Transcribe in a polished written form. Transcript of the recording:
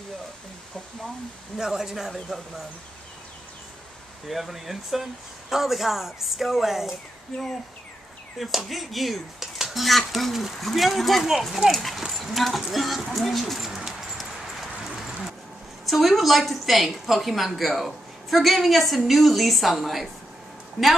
Any Pokemon? No, I do not have any Pokemon. Do you have any incense? Call the cops. Go away. Oh, you know, then forget you. Do you have any Pokemon? Come on. I'll get you. So we would like to thank Pokemon Go for giving us a new lease on life. Now.